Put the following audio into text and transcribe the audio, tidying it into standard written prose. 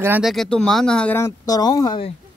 Grande que tu mano, esa gran toronja, ve.